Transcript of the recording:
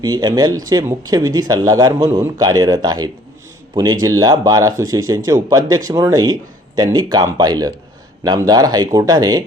PMLचे मुख्य विधी सल्लागार म्हणून कार्यरत आहेत. पुणे जिल्हा बार असोसिएशनचे उपाध्यक्ष म्हणूनही त्यांनी काम पाहिलं. नामदार हायकोर्टाने.